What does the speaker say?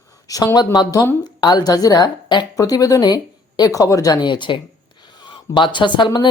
সংবাদ মাধ্যম Al Jazeera এক প্রতিবেদনে এ খবর জানিয়েছে। বাদশাহ সালমানের।